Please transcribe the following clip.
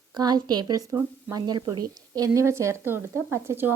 1/4 table spoon മഞ്ഞൾപ്പൊടി എന്നിവ ചേർത്ത് കൊടുത്ത് പച്ചച്ചുവ.